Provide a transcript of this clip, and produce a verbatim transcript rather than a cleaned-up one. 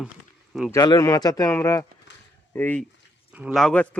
জালের মাচাতে আমরা এই লাউ গাছ।